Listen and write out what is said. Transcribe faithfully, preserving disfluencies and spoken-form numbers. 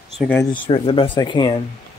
So I gotta just stir it the best I can.